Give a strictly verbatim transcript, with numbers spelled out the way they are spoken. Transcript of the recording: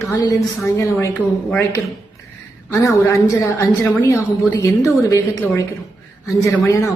காலையிலேருந்து சாயங்காலம் வரைக்கும் உழைக்கிறோம். ஆனா ஒரு அஞ்சரை அஞ்சரை மணி ஆகும்போது எந்த ஒரு வேகத்துல உழைக்கிறோம்? அஞ்சரை மணி ஆனா.